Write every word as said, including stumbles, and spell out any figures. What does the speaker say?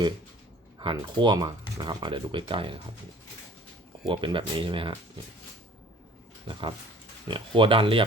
หั่นขั้วมานะครับเดี๋ยวดูใกล้ๆนะครับ ขั้วเป็นแบบนี้ใช่ไหมฮะ นะครับเนี่ยขั้วด้านเรียบ